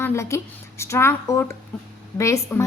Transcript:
Strong vote base ఉంది.